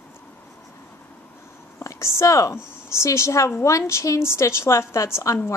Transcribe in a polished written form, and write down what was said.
Like so. So you should have one chain stitch left that's unworked.